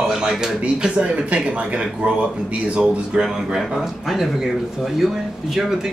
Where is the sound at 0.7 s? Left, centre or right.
Centre.